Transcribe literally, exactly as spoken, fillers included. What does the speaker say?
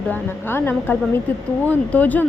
ಆನಗ ನಮಕ್ ಅಲ್ಪ ಮಿತ್ತ್ ತೋಜೊಂದು.